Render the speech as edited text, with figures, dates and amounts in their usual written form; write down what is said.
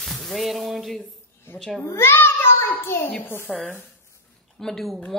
red oranges, whichever Red oranges you prefer. I'm gonna do